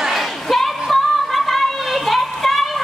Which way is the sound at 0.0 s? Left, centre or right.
Centre.